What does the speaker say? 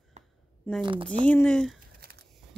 Нандины.